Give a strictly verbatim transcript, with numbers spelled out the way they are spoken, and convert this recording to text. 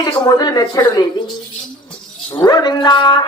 మొదలు మెచ్చడు లేదు. గోవిందా.